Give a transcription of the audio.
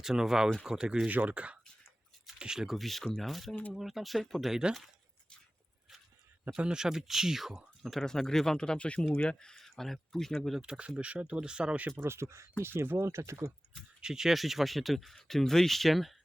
Stacjonowały koło tego jeziorka. Jakieś legowisko miały, to może tam sobie podejdę. Na pewno trzeba być cicho. No teraz nagrywam, to tam coś mówię, ale później jak będę tak sobie szedł, to będę starał się po prostu nic nie włączać, tylko się cieszyć właśnie tym wyjściem.